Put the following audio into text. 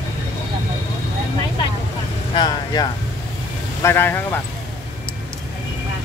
Mấy 30 phần. À dạ. Lai rai hả các bạn?